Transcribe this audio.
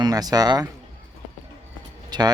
Nasa.